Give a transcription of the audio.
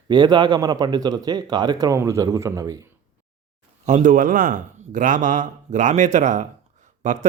వేదాగమన పండితులచే కార్యక్రమములు జరుగుతున్నవి. అందువలన గ్రామ గ్రామేతర భక్త.